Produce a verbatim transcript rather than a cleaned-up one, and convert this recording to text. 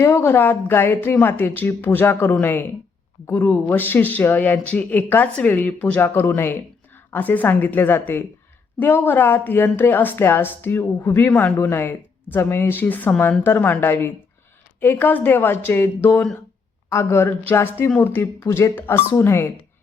देवघरात गायत्री मातेची पूजा करू नये. गुरु व शिष्य यांची एकाच वेळी पूजा करू नये असे सांगितले जाते. देवघरात यंत्रे असल्यास ती उभी मांडू नयेत, जमिनीशी समांतर मांडावीत. एकाच देवाचे दोन अगर जास्ती मूर्ती पूजेत असू नयेत.